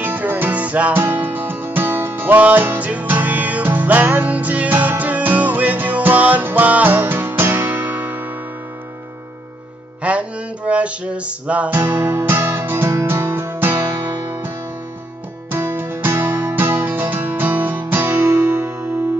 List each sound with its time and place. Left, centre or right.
0.0 s music: right
0.9 s music: right
10.0 s music: centre
11.8 s music: right
15.5 s music: right